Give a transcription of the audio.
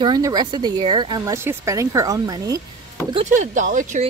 During the rest of the year, unless she's spending her own money, we go to the Dollar Tree.